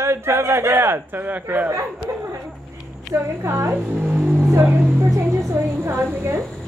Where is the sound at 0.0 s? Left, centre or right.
Right.